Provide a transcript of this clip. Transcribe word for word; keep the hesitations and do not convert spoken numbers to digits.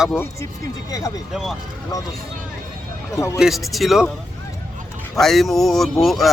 খাবো। খুব টেস্ট ছিল। ভাই ও।